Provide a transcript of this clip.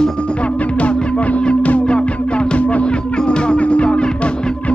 2000 plus, 2000 plus, 2000 plus.